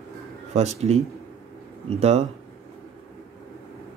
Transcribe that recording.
Firstly, the